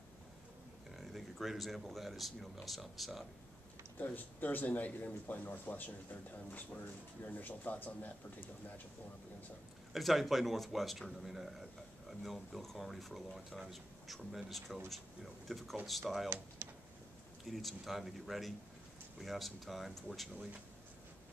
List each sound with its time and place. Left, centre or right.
0.9 s speech: centre
4.0 s speech: left
9.9 s speech: centre
16.6 s a sound: right
17.5 s speech: centre